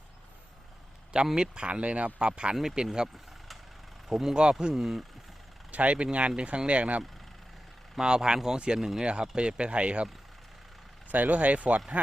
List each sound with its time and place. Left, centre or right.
1.3 s speech: centre
4.1 s speech: centre
4.7 s speech: centre
5.7 s speech: right
7.9 s speech: centre
11.1 s speech: right